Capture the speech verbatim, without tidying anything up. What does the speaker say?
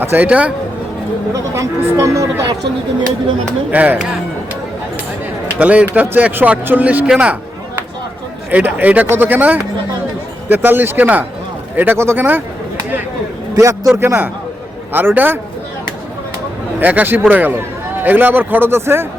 আচ্ছা, এটা? ওটা তো দাম পুষ্পান্ন, ওটা তো আটচল্লিশে নিয়ে দিবেন আপনি। হ্যাঁ, তাহলে এটা হচ্ছে একশো আটচল্লিশ কেনা। এটা এটা কত কেনা? তেতাল্লিশ কেনা। এটা কত কেনা? তিয়াত্তর কেনা। আর ওইটা একাশি পড়ে গেল। এগুলো আবার খরচ আছে।